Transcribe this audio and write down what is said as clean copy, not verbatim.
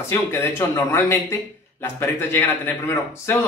Que de hecho normalmente las perritas llegan a tener primero pseudo.